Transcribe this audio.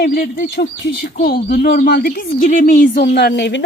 Evleri de çok küçük oldu. Normalde biz giremeyiz onların evine.